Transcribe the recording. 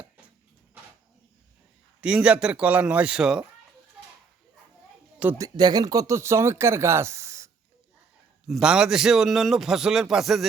তিন জাতের কলা 900। তো দেখেন কত চমৎকার গাছ। বাংলাদেশে অন্য অন্য ফসলের পাশে।